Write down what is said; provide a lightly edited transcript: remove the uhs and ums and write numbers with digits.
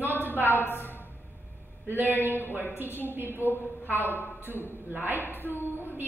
Not about learning or teaching people how to lie to the